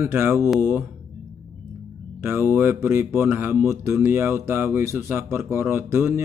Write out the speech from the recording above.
Dawuhe pripun hamud dunya utawi susah perkara dunya.